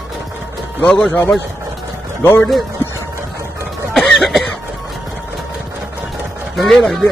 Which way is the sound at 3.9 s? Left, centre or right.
Centre.